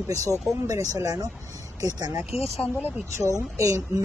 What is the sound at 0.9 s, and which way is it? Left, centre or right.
Speech, right.